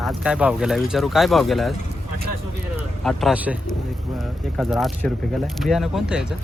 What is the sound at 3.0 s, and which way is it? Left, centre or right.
Speech, centre.